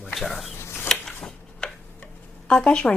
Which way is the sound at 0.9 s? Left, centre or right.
Centre.